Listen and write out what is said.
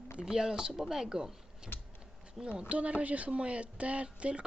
Wieloosobowego. No, to na razie są moje te tylko.